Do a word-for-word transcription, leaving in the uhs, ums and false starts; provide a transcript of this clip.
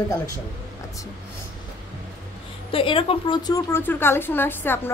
Collection. আচ্ছা, তো এরকম প্রচুর প্রচুর কালেকশন আসছে আপনারা।